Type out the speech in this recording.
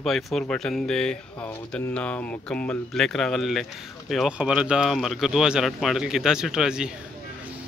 4x4 بټن دی او دننه مکمل بلیک راغلی دی. یوه خبره ده، مرګ 2008 ماډل کې دا سیټ راځي.